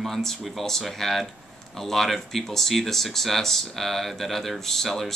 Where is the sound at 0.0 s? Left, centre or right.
Centre.